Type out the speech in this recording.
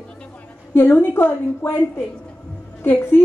Y el único delincuente que existe.